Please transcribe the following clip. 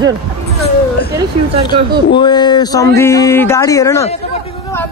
ओए सम्धि, गाडी हेर न।